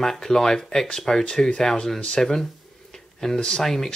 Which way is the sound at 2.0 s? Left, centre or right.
Left.